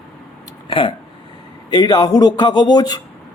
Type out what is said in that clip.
হ্যাঁ, এই রাহু রক্ষা কবচ।